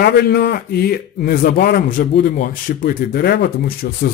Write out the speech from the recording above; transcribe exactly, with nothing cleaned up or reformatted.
Правильно, і незабаром вже будемо щепити дерева, тому що сезон.